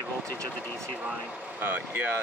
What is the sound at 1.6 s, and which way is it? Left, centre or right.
Speech, right.